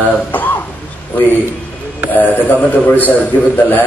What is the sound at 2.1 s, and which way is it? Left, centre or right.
A man's voice, left.